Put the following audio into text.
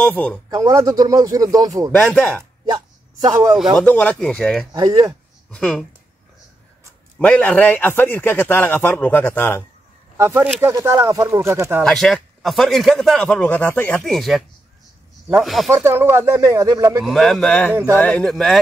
Fuulo. Kan walada dulma usuna doon fuul. Baanta. Ya, sax waa ogaa. Madan walakin sheege. Haye. Mayl array afar irka ka taalan, afar dhulka ka taalan. Afar irka ka taalan, afar dhulka ka taalan. Ha sheeg, afar irka ka taalan, afar dhulka ka taalan, hatiin sheeg. Afartan lugaad le meen adib lama. Ma.